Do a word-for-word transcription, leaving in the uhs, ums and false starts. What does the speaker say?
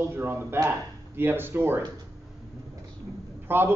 Soldier on the back. Do you have a story? Probably.